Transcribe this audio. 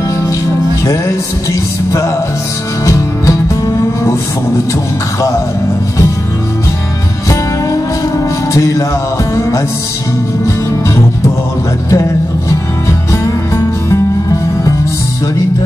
Qu'est-ce qui se passe au fond de ton crâne? T'es là, assis au bord de la terre, solitaire.